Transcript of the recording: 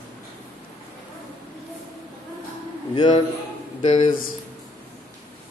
Here there is.